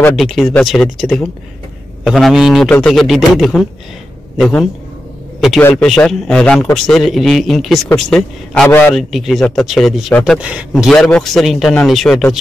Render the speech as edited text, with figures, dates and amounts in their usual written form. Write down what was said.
আবার ডিক্রিজ বা ছেড়ে দিচ্ছে। দেখুন এখন আমি নিউট্রাল থেকে ডি দেই, দেখুন দেখুন এটি oil pressure run করছে, ইনক্রিজ করছে, আবার ডিক্রিজ অর্থাৎ ছেড়ে দিচ্ছে। অর্থাৎ গিয়ার বক্সের ইন্টারনাল ইস্যু, এটা হচ্ছে।